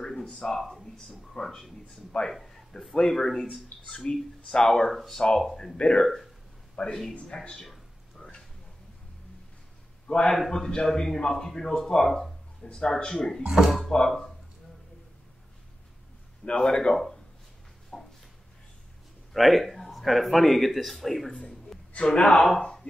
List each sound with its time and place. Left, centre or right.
0.0 s a sound: centre
0.6 s a man's voice: centre
0.8 s speech: centre
8.2 s a sound: centre
10.0 s a man's voice: left
13.7 s speech: centre
13.9 s speech: centre
16.4 s speech: centre
17.9 s a sound: centre
19.3 s speech: centre
21.3 s speech: left